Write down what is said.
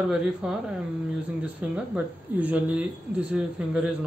Very far I am using this finger, but usually this finger is